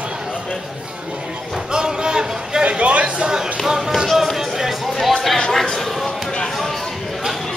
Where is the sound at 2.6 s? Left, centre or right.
Right.